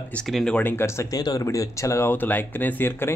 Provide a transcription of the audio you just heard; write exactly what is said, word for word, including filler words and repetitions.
Screen recording कर सकते हैं। तो अगर वीडियो अच्छा लगा हो तो लाइक करें, शेयर करें।